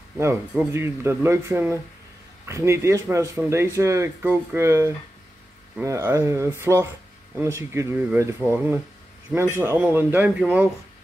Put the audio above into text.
Nou, ik hoop dat jullie dat leuk vinden. Geniet eerst maar eens van deze kookvlog. En dan zie ik jullie weer bij de volgende. Dus mensen, allemaal een duimpje omhoog.